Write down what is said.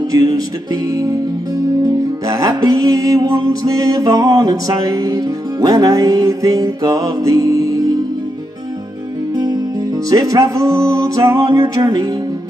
Used to be. The happy ones live on inside when I think of thee. Safe travels on your journey.